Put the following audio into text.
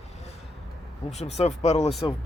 В общем, все вперлося в.